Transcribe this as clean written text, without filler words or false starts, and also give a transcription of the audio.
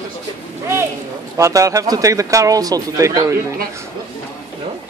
But I'll have to take the car also to take her with me.